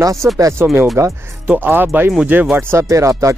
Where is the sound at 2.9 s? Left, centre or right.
Right.